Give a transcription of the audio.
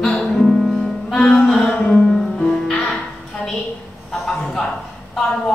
มามา อ่ะคราวนี้เราปรับกันก่อน ตอน